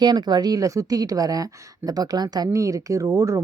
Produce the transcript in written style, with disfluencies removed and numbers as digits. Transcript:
எனக்கு வழியில் சுற்றிக்கிட்டு வரேன். இந்த பக்கம்லாம் தண்ணி இருக்குது, ரோடு.